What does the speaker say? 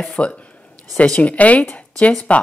Foot. Section 8 Jazz Box.